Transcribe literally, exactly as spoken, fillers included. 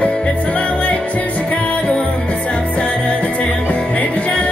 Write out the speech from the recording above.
It's a long way to Chicago on the south side of the town. And the